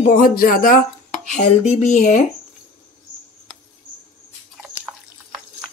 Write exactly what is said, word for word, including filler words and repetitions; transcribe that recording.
बहुत ज़्यादा हेल्दी भी है।